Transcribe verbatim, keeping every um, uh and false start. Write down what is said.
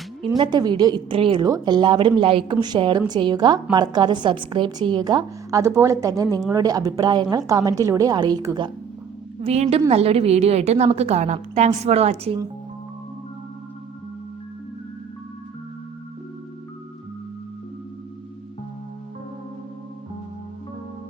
ഇന്നത്തെ വീഡിയോ ഇത്രയേ ഉള്ളൂ. എല്ലാവരും ലൈക്കും ഷെയറും ചെയ്യുക, മറക്കാതെ സബ്സ്ക്രൈബ് ചെയ്യുക. അതുപോലെ തന്നെ നിങ്ങളുടെ അഭിപ്രായങ്ങൾ കമൻറ്റിലൂടെ അറിയിക്കുക. വീണ്ടും നല്ലൊരു വീഡിയോ ആയിട്ട് നമുക്ക് കാണാം. Thanks for watching.